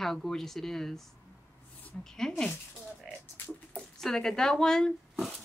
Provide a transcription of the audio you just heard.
How gorgeous it is. Okay. Love it. So like that one.